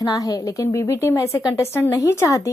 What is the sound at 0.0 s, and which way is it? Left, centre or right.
A woman's voice, left.